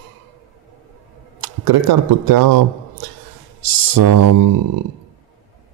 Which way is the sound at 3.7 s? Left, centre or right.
Right.